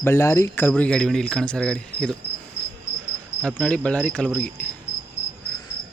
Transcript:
ಬಳ್ಳಾರಿ ಕಲಬುರಗಿ ಗಾಡಿ ನೋಡಿ. ಇಲ್ಲಿ ಕಾಣಿಸ್ತಾರೆ ಗಾಡಿ ಇದು ಹರಪನಹಳ್ಳಿ, ಬಳ್ಳಾರಿ, ಕಲಬುರಗಿ.